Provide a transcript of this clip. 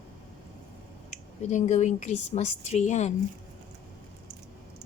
Pwedeng gawing Christmas tree yan.